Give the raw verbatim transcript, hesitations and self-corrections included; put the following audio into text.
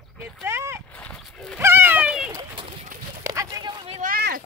Get set. Hey! I think I'm gonna be last.